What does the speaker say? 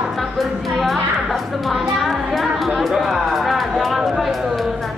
Tetap berjuang, tetap semangat ya. Dan berdoa. Nah, jangan lupa itu.